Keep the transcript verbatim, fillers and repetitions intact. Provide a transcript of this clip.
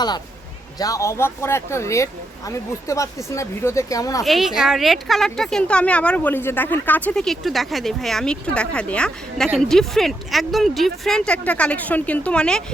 Colour, যা অবাক করা একটা রেট, আমি বুঝতে পারতেছি না ভিডিওতে কেমন এই আসছে। রেড কালারটা কিন্তু আমি আবারও বলি যে দেখেন, কাছে থেকে একটু দেখাই দিই ভাই, আমি একটু দেখাই দিই। হ্যাঁ, দেখেন, ডিফারেন্ট, একদম ডিফারেন্ট একটা কালেকশন কিন্তু মানে।